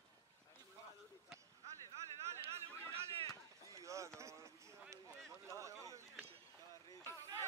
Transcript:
Dale, dale, dale, dale, Uli, dale. Sí, gato.